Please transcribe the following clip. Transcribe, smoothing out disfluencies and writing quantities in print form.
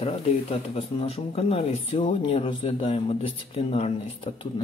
Радий вітати вас на нашому каналі. Сьогодні розглядаємо дисциплінарний статут.